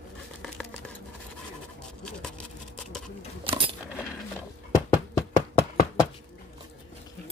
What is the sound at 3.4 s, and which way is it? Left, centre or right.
Keys jangling, centre.